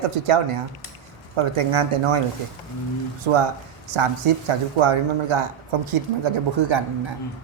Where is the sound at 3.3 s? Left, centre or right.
Right.